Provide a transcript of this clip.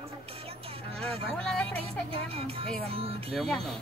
Ah, va. Una de estrellita llevemos. Llevamos una. Llevemos una.